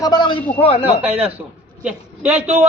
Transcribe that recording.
ખબર આ બધી ભૂખો ને. હું કહી દઉં છું. બે તું.